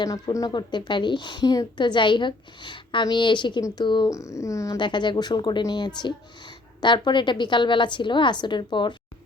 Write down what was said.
যেন পূর্ণ করতে পারি। তো যাই হোক, আমি এসে কিন্তু দেখা যায় গোসল করে নিয়েছি। তারপর এটা বিকালবেলা ছিল, আসরের পর।